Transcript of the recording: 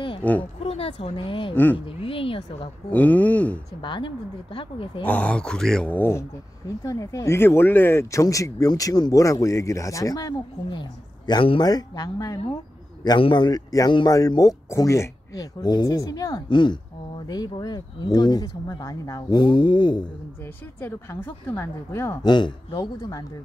코로나 전에 이제 유행이었어 갖고 지금 많은 분들이 또 하고 계세요. 아, 그래요? 네, 이제 인터넷에 이게 원래 정식 명칭은 뭐라고 얘기를 하세요? 양말목 공예요. 양말? 양말목. 양말목 공예. 예, 그렇게 치시면 네이버에 인터넷에 정말 많이 나오고 그리고 이제 실제로 방석도 만들고요. 러그도 만들고.